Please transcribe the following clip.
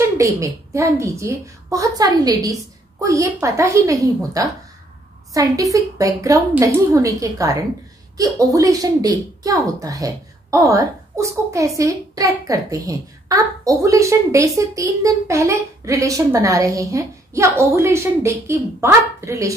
Day में ध्यान दीजिए, बहुत सारी लेडीज को ये पता ही नहीं होता, साइंटिफिक बैकग्राउंड नहीं होने के कारण, कि ओवुलेशन डे क्या होता है और उसको कैसे ट्रैक करते हैं। आप ओवुलेशन डे से 3 दिन पहले रिलेशन बना रहे हैं या ओवुलेशन डे के बाद रिलेशन।